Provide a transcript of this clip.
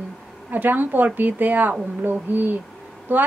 a dang pawlpite ah om lo hi. Tua.